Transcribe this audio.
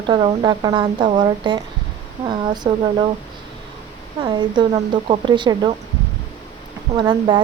Round ಹಾಕೋಣ ಅಂತ ಹೊರಟೆ. ಹಸುಗಳು, ಇದು ನಮ್ಮದು ಕೊಬ್ಬರಿ ಶೆಡ್ಡು. ಒಂದೊಂದು ಬ್ಯಾಚ್.